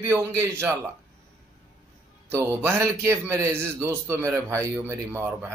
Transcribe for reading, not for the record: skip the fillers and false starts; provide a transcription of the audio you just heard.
भी होंगे इंशाअल्लाह। तो बहरल केफ मेरे अजीज़ दोस्तों, मेरे भाइयों, मेरी माँ और बहन।